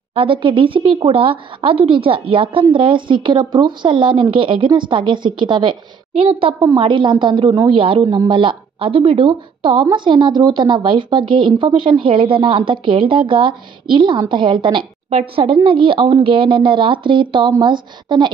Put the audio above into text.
ಅದಕ್ಕೆ DCP ಕೂಡ ಅದು ನಿಜ, ಯಾಕಂದರೆ ಸಿಕ್ಕಿರೋ ಪ್ರೂಫ್ಸ್ ಎಲ್ಲ ನಿನಗೆ ಎಗೆನೆಸ್ಟ್ ಆಗೇ ಸಿಕ್ಕಿದಾವೆ, ನೀನು ತಪ್ಪು ಮಾಡಿಲ್ಲ ಅಂತಂದ್ರೂ ಯಾರೂ ನಂಬಲ್ಲ. ಅದು ಬಿಡು, ಥಾಮಸ್ ಏನಾದರೂ ತನ್ನ ವೈಫ್ ಬಗ್ಗೆ ಇನ್ಫಾರ್ಮೇಷನ್ ಹೇಳಿದನಾ ಅಂತ ಕೇಳಿದಾಗ ಇಲ್ಲ ಅಂತ ಹೇಳ್ತಾನೆ. ಬಟ್ ಸಡನ್ನಾಗಿ ಅವನಿಗೆ ನಿನ್ನೆ ರಾತ್ರಿ ಥಾಮಸ್ ತನ್ನ